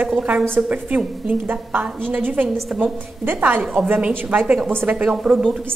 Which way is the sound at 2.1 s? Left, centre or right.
Right.